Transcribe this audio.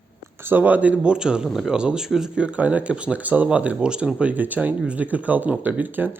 Kısa vadeli borç ağırlığında bir azalış gözüküyor. Kaynak yapısında kısa vadeli borçların payı geçen yıl %46,1 iken